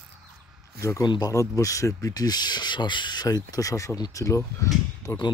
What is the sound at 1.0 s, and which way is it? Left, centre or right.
Speech, left.